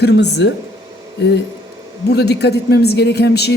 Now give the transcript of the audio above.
Kırmızı. Burada dikkat etmemiz gereken bir şey.